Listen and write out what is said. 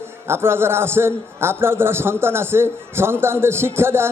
আপনারা যারা আছেন, আপনার যারা সন্তান আছে, সন্তানদের শিক্ষা দেন।